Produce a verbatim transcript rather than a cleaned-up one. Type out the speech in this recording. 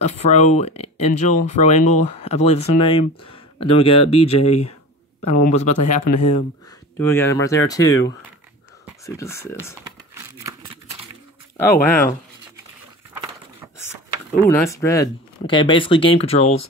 A Fro Angel, Fro Engel, I believe is her name. And then we got B J. I don't know what's about to happen to him. Then we got him right there too. Let's see what this is. Oh, wow. Ooh, nice red. Okay, basically game controls.